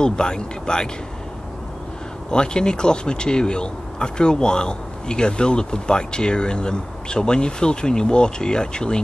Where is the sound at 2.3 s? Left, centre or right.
Left.